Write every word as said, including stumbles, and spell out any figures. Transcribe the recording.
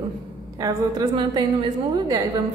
As outras mantêm no mesmo lugar. E vamos